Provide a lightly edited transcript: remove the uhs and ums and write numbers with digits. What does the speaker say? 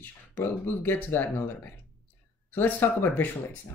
But we'll get to that in a little bit. So let's talk about visual aids now.